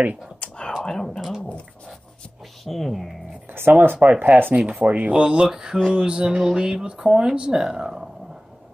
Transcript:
Oh, I don't know. Someone's probably passed me before you. Well, look who's in the lead with coins now.